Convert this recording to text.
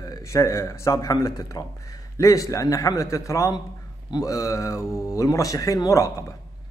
حساب حملة ترامب. ليش؟ لأن حملة ترامب والمرشحين مراقبة.